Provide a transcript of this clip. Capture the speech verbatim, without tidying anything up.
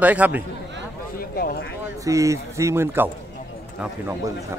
ไหนครับนี่ สี่เก้า สี่สี่หมื่นเก้า เอาพี่น้องเบิ้งครับ